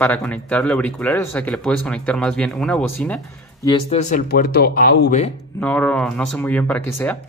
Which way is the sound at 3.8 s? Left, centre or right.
Left.